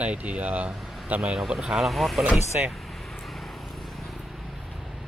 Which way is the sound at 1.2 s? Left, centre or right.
Centre.